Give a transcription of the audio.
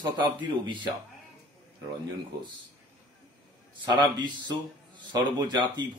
শতাব্দীর অভিশাপ, রঞ্জন ঘোষ। সারা বিশ্ব সর্বজাতি।